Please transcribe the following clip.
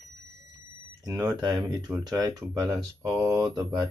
In no time it will try to balance all the battery.